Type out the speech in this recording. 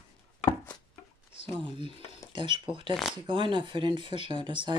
So, der Spruch der Zigeuner für den Fischer. Das heißt,